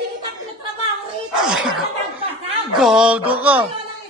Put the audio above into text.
Kita pinatrabaho rito. Gago ka.